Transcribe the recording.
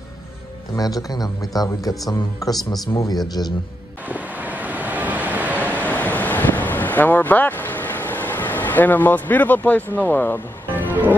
The Magic Kingdom. We thought we'd get some Christmas movie edition. And we're back in the most beautiful place in the world.